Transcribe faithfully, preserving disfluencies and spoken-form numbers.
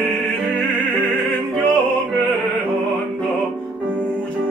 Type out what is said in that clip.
우리는 경배한다. 구주.